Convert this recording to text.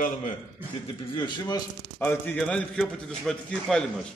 Κάνουμε για την επιβίωσή μας, αλλά και για να είναι πιο αποτελεσματική η πάλη μας.